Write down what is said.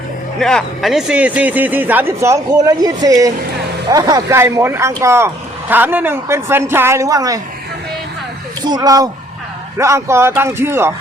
เนี่ยอันนี้4 4 4 4 32คูณแล้ว24ไก่หมุนอังกอร์ถามนิดหนึ่งเป็นแฟรนไชส์หรือว่าไง ทำเองค่ะ สูตรเรา แล้วอังกอร์ตั้งชื่อเหรอ?